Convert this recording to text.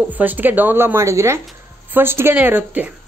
ಫಸ್ಟ್ಗೆ ಡೌನ್ಲೋಡ್ ಮಾಡಿದರೆ ಫಸ್ಟ್ಗೆ ಇರುತ್ತೆ.